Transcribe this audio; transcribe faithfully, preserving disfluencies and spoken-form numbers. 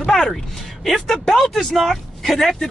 The battery. If the belt is not connected